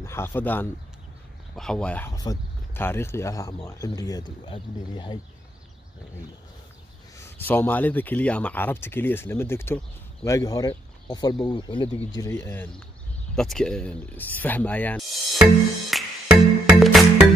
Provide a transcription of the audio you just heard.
Xaafadan waxa waaye xaafad taariikhi ah ama cimrigeedu uu aada u dheeryahay. Soomaalida keliya ama Carabta keliya islama degto. Waagii hore qof walba wuxuu la degi jiray dadka isfahmayaan.